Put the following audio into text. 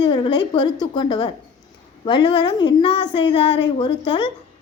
இவர்களை பொறுத்து கொண்டவர். வள்ளுவரும் இன்னா செய்தாரை ஒறுத்தல்.